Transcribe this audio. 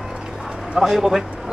老板要锅盔。